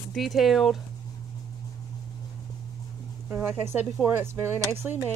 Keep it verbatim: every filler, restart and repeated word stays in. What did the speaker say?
Detailed. And like I said before, it's very nicely made.